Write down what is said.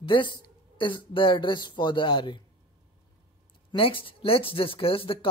This is the address for the array. Next, let's discuss the